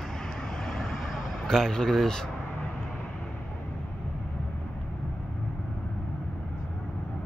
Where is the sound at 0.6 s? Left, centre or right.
Centre.